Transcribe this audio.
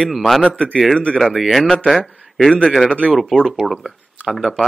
மனத்துக்கு எழுந்துக்கிற அந்த எண்ணத்தை எழுந்துக்கிற இடத்துல ஒரு போடு போடுங்க. அந்த.